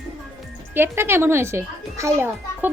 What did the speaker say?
কেকটা কেমন হয়েছে? ভালো। খুব।